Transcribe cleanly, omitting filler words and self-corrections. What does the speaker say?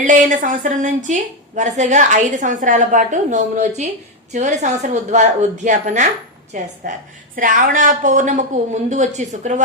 పెళ్ళైన సంవత్సరం నుంచి వరుసగా 5 సంవత్సరాల పాటు నోము నోచి చివరి సంవత్సరం ఉద్యాపన చేస్తారు. శ్రావణ పౌర్ణమకు ముందు వచ్చి శుక్రవారం.